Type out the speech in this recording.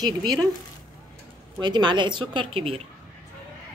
كبيرة، وادي معلقه سكر كبيرة.